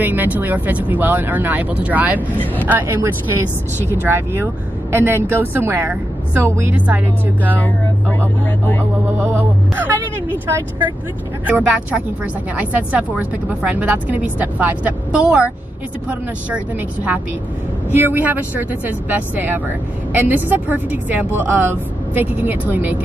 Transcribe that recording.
Mentally or physically well and are not able to drive, in which case she can drive you, and then go somewhere. So we decided to go. Oh. I didn't even mean to. I turned the camera. We're backtracking for a second. I said step 4 is pick up a friend, but that's gonna be step 5. Step 4 is to put on a shirt that makes you happy. Here we have a shirt that says best day ever. And this is a perfect example of faking it till you make it.